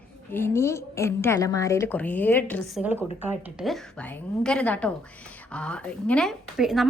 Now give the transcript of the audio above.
ഇനി എന്റെ അലമാരയിൽ കുറേ ഡ്രസ്സുകൾ കൊടുക്കാനിട്ടിട്ട് ഭയങ്കര ഇതാട്ടോ. ഇങ്ങനെ.